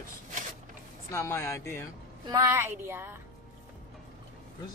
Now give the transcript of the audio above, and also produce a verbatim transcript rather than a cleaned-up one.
It's not my idea. My idea.